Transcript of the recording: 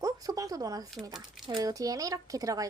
소봉투도 원하셨습니다. 그리고 뒤에는 이렇게 들어가.